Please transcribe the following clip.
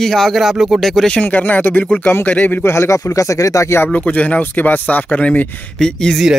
अगर आप लोग को डेकोरेशन करना है तो बिल्कुल कम करें, बिल्कुल हल्का फुल्का सा करें, ताकि आप लोग को जो है ना उसके बाद साफ़ करने में भी ईजी रहे।